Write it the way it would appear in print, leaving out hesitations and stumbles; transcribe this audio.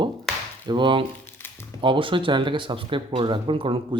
এবং অবশ্যই চ্যানেলটাকে সাবস্ক্রাইব করে রাখবেন, কারণ।